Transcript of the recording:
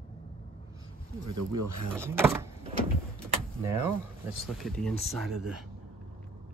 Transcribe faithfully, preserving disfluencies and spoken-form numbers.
Or the wheel housing. Now, let's look at the inside of the